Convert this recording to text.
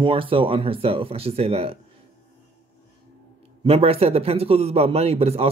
More so on herself, I should say that. Remember I said the Pentacles is about money, but it's